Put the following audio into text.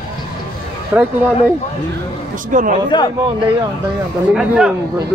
Try ko nga, Noy. Kusgan mo. Try mo, hindi yan, hindi yan. Kamilyo.